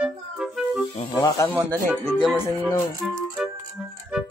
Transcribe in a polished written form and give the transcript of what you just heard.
Hawakan mo, dali. Video mo sa Ninong.